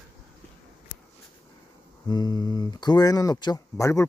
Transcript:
그 외에는 없죠. 말벌.